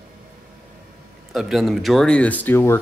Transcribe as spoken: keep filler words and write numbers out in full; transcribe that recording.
I've done the majority of the steel work.